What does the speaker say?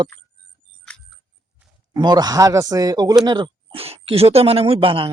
মোর হাঁস আছে, ওগুলোনের কিসতে মানে মুই বানাং।